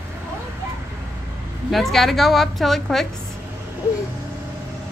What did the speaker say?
That's got to go up till it clicks.